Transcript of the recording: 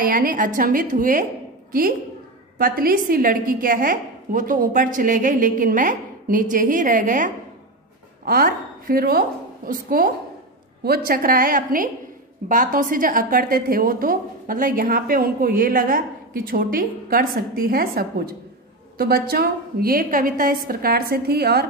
यानी अचंभित हुए कि पतली सी लड़की क्या है, वो तो ऊपर चले गई लेकिन मैं नीचे ही रह गया। और फिर वो उसको वो चकराए अपनी बातों से जो अकड़ते थे वो तो मतलब यहाँ पे उनको ये लगा कि छोटी कर सकती है सब कुछ। तो बच्चों, ये कविता इस प्रकार से थी। और।